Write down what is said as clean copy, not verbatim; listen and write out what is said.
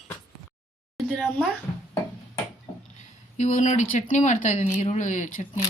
ಇದ್ರಮ್ಮ. ಇವಾಗ ನೋಡಿ, ಚಟ್ನಿ ಮಾಡ್ತಾ ಇದ್ದೀನಿ, ಈರುಳ್ಳಿ ಚಟ್ನಿ.